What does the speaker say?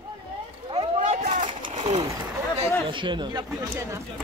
Oh, la chaîne. Il a plus de chaîne.